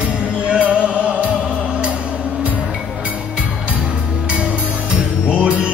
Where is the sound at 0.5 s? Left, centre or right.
Right.